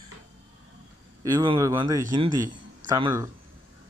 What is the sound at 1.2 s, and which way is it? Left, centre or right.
Speech, centre.